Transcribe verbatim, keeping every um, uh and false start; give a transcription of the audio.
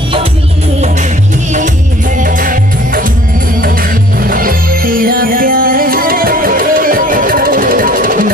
तेरा प्यार।